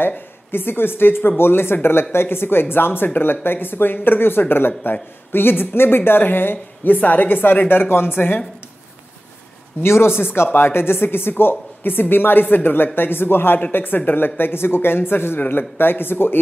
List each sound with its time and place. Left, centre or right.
0.5 s speech: left
9.8 s speech: left